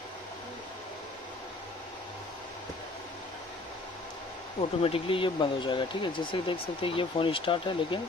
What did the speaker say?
Automatically ये बंद हो जाएगा, ठीक है। जैसे कि देख सकते हैं ये फ़ोन स्टार्ट है लेकिन।